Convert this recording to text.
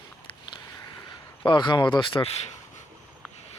Bakalım arkadaşlar.